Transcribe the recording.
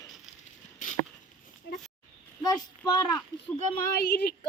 Guys, Para സുഖമായിരിക്കാം.